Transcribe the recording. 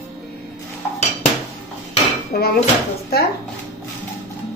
Lo vamos a tostar.